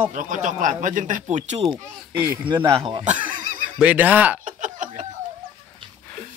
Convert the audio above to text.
Rokok coklat mah jeung teh pucuk. Ih, ngeunah wa. Beda.